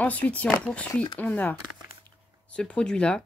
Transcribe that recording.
Ensuite, si on poursuit, on a ce produit-là.